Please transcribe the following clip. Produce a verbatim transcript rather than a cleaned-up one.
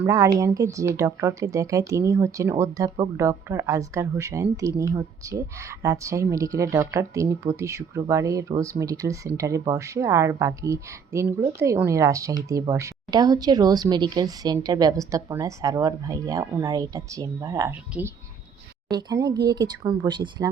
আমরা আরিয়ানকে যে ডক্টরকে দেখাই তিনি হচ্ছেন অধ্যাপক ডক্টর আজগার হোসেন। তিনি হচ্ছে রাজশাহী মেডিকেলের ডক্টর। তিনি প্রতি শুক্রবারে রোজ মেডিকেল সেন্টারে বসে, আর বাকি দিনগুলোতে উনি রাজশাহীতেই বসে। এটা হচ্ছে রোজ মেডিকেল সেন্টার ব্যবস্থাপনায় সারোয়ার ভাইয়া, ওনার এটা চেম্বার আর কি। এখানে গিয়ে কিছুক্ষণ বসেছিলাম।